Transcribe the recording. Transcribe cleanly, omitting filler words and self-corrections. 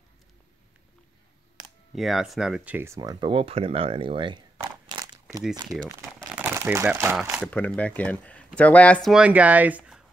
Yeah, it's not a chase one, but we'll put him out anyway because he's cute. I'll save that box to put him back in. It's our last one, guys.